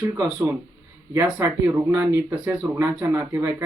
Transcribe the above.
असून यासाठी रुग्णांनी तसेच रुग्णांच्या नातेवाईकांनी.